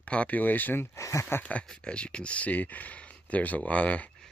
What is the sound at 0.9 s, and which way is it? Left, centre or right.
Speech, left.